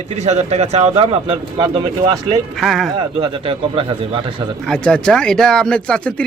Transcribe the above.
30,000 টাকা চাওয়া দাম, আপনার মাধ্যমে কেউ আসলে হ্যাঁ হ্যাঁ 2000 টাকা কম রাখা যাবে, 28,000। আচ্ছা আচ্ছা, এটা আপনি চাচ্ছেন।